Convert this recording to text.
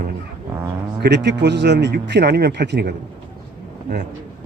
아. 그래픽 보조전원이 6핀 아니면 8핀이거든요. 예.